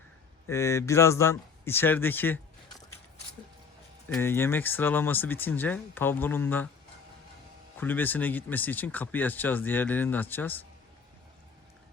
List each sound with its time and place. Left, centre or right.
0.4 s speech: centre
4.1 s speech: centre
7.8 s speech: centre